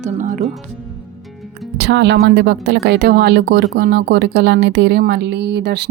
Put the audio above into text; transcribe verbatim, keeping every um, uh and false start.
చాలామంది భక్తులకైతే వాళ్ళు కోరుకున్న కోరికలన్నీ తీరి మళ్ళీ దర్శనం.